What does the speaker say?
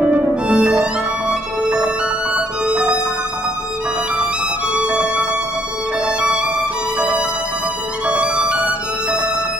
(no speech)